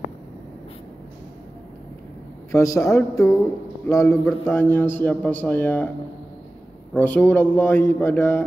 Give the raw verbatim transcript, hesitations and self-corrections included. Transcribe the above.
Fasa'altu, lalu bertanya siapa saya, Rasulullah, pada.